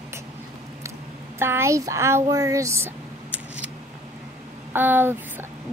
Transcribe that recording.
5 hours of